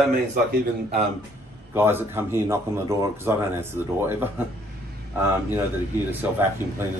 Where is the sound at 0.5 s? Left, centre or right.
Right.